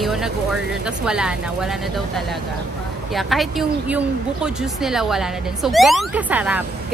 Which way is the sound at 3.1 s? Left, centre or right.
Centre.